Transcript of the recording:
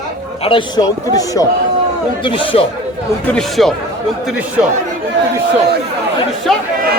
250, 2900, 2900, 2900, 2900, 2900, 2900।